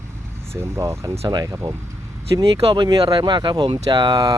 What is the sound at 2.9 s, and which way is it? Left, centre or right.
Speech, right.